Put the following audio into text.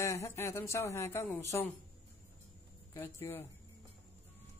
HA862 có nguồn xung. Ok chưa?